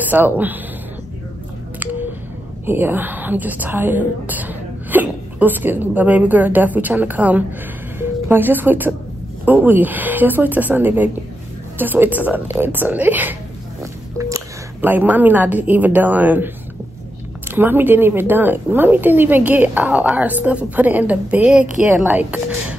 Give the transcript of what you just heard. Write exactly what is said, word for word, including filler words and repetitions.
So, yeah, I'm just tired. Excuse me, but baby girl definitely trying to come. Like, just wait till, ooh, just wait till Sunday, baby. Just wait till Sunday, wait till Sunday. Like, mommy not even done. Mommy didn't even done. Mommy didn't even get all our stuff and put it in the bag yet. Like,